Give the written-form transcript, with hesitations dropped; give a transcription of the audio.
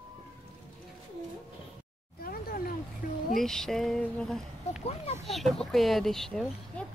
Dans l'enclos. Les chèvres. Je sais pas pourquoi il y a des chèvres.